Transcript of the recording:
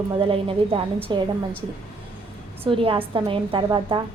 మొదలైనవి దానం చేయడం మంచిది. సూర్యాస్తమయం తర్వాత.